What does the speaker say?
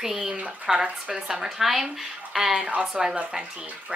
Cream products for the summertime, and also I love Fenty.